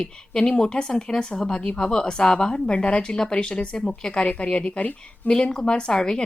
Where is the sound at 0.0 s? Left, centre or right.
Left.